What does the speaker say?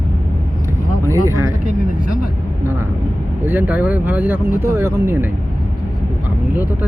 মানে হ্যাঁ। না না, ওই যে ড্রাইভারের ভাড়া যেরকম নিত এরকম নিয়ে নেয়। আমি নিলেও তো।